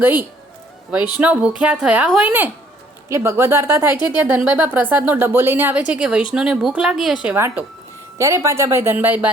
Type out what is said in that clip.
ગઈ. વૈષ્ણવ ભૂખ્યા થયા હોય ને, એટલે ભગવદ વાર્તા થાય છે ત્યાં ધનબાઈબા પ્રસાદનો ડબ્બો લઈને આવે છે કે વૈષ્ણવને ભૂખ લાગી હશે, વાટો. ત્યારે પાંચાભાઈ ધનબાઈબા.